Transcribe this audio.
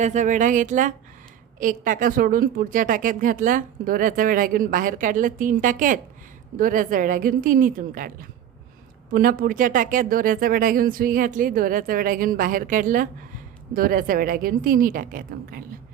दोऱ्याचा वेढा घेतला, एक टाका सोडून पुढच्या टाक्यात घातला, दोऱ्याचा वेढा घेऊन बाहेर काढलं, तीन टाक्यात दोऱ्याचा वेढा घेऊन तिन्हीतून काढला. पुन्हा पुढच्या टाक्यात दोऱ्याचा वेढा घेऊन सुई घातली, दोऱ्याचा वेढा घेऊन बाहेर काढलं, दोऱ्याचा वेढा घेऊन तिन्ही टाक्यातून काढलं.